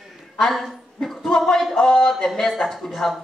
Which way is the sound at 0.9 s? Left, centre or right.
Centre.